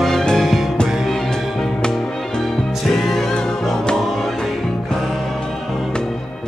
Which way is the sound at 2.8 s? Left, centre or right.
Centre.